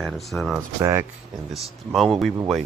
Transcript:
And Son, I was back, and this is the moment we've been waiting.